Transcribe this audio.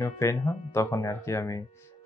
Pain হয় তখন আর কি আমি।